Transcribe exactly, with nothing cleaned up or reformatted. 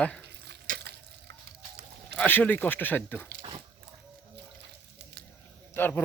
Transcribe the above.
আসলেই কষ্টসাধ্য। তারপর।